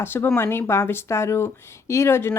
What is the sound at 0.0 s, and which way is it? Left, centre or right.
Speech, left.